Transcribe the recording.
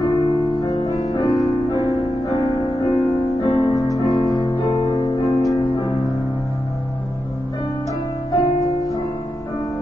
(no speech)